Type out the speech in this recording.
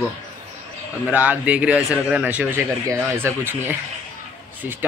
और मेरा आँख देख रहे हो, ऐसा लग रहा है नशे वशे करके आया हूँ, ऐसा कुछ नहीं है। सिस्टम।